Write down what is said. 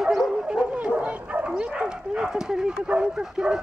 Qué bonito. Qué bonito, perrito, qué bonito.